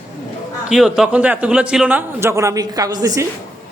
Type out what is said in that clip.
কি ও, তখন তো এতগুলো ছিল না যখন আমি কাগজ দিছি।